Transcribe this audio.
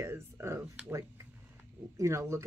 Of like, you know, look.